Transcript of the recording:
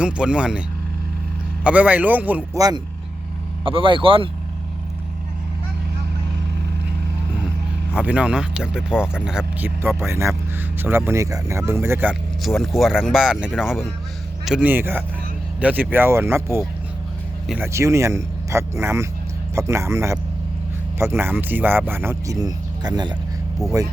ฝนว่าหั่นนี่ เอาไปไว้โรงพุ่นวัน เอาไปไว้ก่อน เอาพี่น้องเนาะ จั่งไปพ้อกันนะครับ คลิปต่อไปนะครับ สำหรับมื้อนี้ก็นะครับ เบิ่งบรรยากาศสวนครัวหลังบ้านให้พี่น้องเฮาเบิ่ง จุดนี้ก็เดี๋ยวสิไปเอาอันมาปลูก นี่แหละ คิ้วเนียน ผักหนาม ผักหนามนะครับ ผักหนามที่ว่าบ้านเฮากินกันนั่นแหละ ปลูกไว้